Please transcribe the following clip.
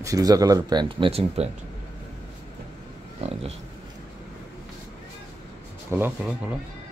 Firoza colour pant, matching pant. খোলো খোলো খোলো।